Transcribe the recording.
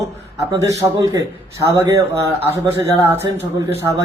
আপনাদের সকলকে শাহবাগে আশেপাশে যারা আছেন সকলকে শাহবাগ।